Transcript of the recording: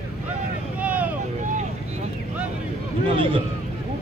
Ima li igra?